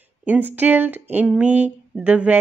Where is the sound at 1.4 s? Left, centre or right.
Right.